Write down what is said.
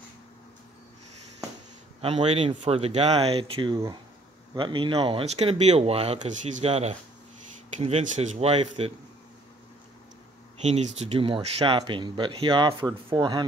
I'm waiting for the guy to let me know. It's going to be a while because he's got to convince his wife that he needs to do more shopping. But he offered 400.